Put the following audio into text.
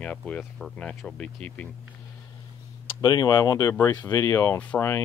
Up with for natural beekeeping. But anyway, I want to do a brief video on